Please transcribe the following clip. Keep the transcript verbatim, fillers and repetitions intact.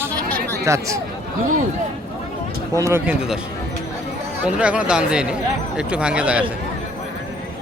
চাচ্ছি পনেরো কিন্তু দশ পনেরো এখনো দাম দেয়নি, একটু ভাঙে দেখাচ্ছে।